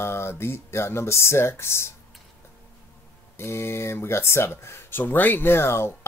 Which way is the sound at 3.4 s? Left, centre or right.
Left.